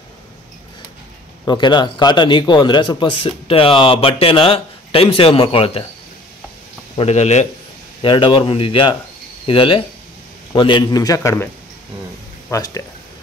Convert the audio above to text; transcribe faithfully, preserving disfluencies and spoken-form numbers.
ಓಕೆನಾ? Cotton eco ಅಂದರೆ ಸ್ವಲ್ಪ ಸ್- ಟ- ಬಟ್ಟೆನ ಟೈಮ್ ಸೇವ್ ಮಾಡ್ಕೊಳ್ಳುತ್ತೆ. ನೋಡಿ, ಇದರಲ್ಲಿ ಎರಡು ಅವರ್ ಮುಂದಿದೆಯಾ, ಇದರಲ್ಲಿ ಒಂದು ಎಂಟು ನಿಮಿಷ ಕಡಿಮೆ ಅಷ್ಟೇ.